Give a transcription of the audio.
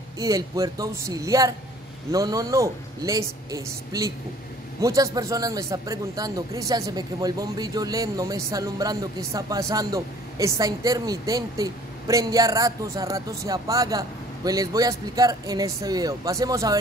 Y del puerto auxiliar. No, no, no, les explico. Muchas personas me están preguntando: Cristian, se me quemó el bombillo LED, no me está alumbrando, ¿qué está pasando? Está intermitente, prende a ratos, a ratos se apaga. Pues les voy a explicar en este video. Pasemos a ver.